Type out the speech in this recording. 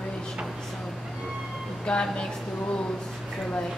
So if God makes the rules for like